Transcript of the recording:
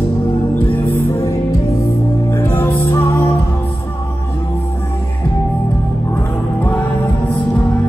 Live free, love strong, you may run wild.